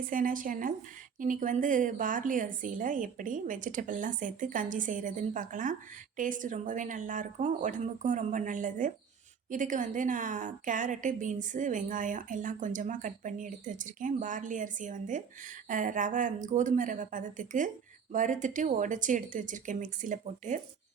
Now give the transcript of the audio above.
சேனா channel. இன்றைக்கி வந்து barley அரிசியில் எப்படி வெஜிடபிள்லாம் சேர்த்து கஞ்சி செய்கிறதுன்னு பார்க்கலாம். டேஸ்ட்டு ரொம்பவே நல்லாயிருக்கும், உடம்புக்கும் ரொம்ப நல்லது. இதுக்கு வந்து நான் கேரட்டு, பீன்ஸு, வெங்காயம் எல்லாம் கொஞ்சமாக கட் பண்ணி எடுத்து வச்சுருக்கேன். பார்லி அரிசியை வந்து கோதுமை ரவை பதத்துக்கு வறுத்துட்டு உடச்சி எடுத்து வச்சுருக்கேன் மிக்சியில் போட்டு.